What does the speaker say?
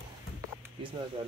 Gis naa.